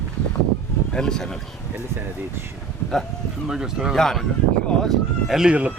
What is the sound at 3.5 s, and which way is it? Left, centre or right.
Speech, centre.